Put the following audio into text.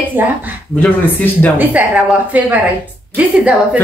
Hapa. Mjua ni sit down. These are our favorites. This is our favorite.